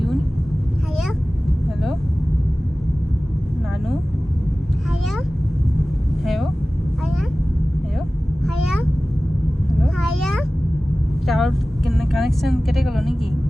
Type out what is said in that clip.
Hello. Hello নানু। Hello. Hello. Hello. Hello. Hello. Hello. Tower connection কেটে গেল নাকি?